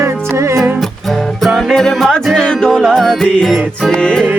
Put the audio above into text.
প্রাণের মাঝে দোলা দিয়েছে।